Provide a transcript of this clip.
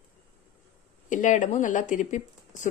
எல்லா இடமும் நல்லா திருப்பி.